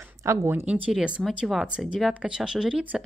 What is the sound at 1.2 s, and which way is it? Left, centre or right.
Speech, centre.